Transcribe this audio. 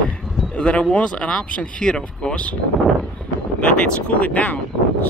There was an option here, of course, but it's cooled down.